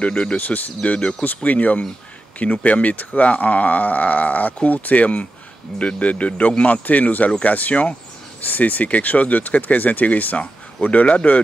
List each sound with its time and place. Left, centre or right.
0.0 s speech: left
1.2 s speech: left